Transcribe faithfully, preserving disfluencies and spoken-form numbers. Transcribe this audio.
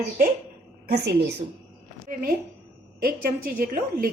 રીતે ઘસી લઈશું. હવે મેં એક ચમચી જેટલો.